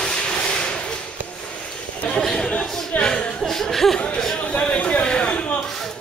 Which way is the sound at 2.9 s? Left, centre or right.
Left.